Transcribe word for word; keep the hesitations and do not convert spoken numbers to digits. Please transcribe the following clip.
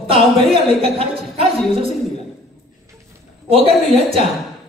倒霉啊！你开开始的时候是你啊。我跟女人讲。